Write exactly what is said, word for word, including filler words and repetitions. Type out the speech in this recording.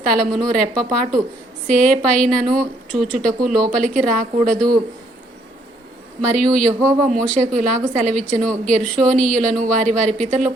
స్థలమును రెప్పపాటు సేపైనను చూచుటకు లోపలికి రాకూడదు. మరియు యెహోవా మోషేకు ఇలాగు సెలవిచ్చెను, గెర్షోనీయులను వారి వారి పితరుల.